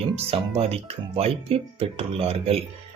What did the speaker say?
சம்பாதிக்கும் வாய்ப்பை பெற்றுள்ளார்கள்.